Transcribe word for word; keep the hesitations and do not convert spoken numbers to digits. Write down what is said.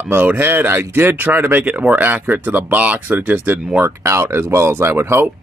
Mode head. I did try to make it more accurate to the box, but it just didn't work out as well as I would hope.